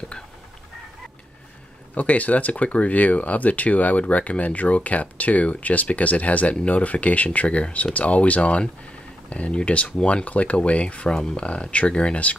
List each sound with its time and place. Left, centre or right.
2.0 s speech: left